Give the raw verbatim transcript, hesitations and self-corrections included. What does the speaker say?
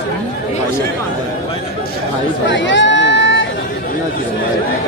Vai, vai, vai, vai.